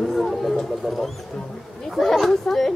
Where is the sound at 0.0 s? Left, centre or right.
Centre.